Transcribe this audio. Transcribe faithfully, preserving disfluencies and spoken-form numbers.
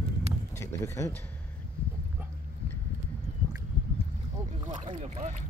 Take the hook out. Oh, there's my finger back.